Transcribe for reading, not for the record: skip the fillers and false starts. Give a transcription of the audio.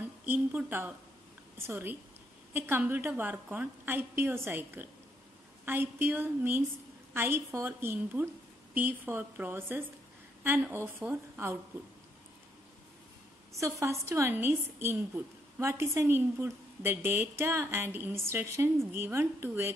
Input out, sorry, a computer work on IPO cycle. IPO means I for input, P for process and O for output. So first one is input. What is an input? The data and instructions given to a